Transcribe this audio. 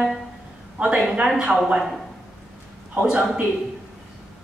我突然間頭暈，好想跌。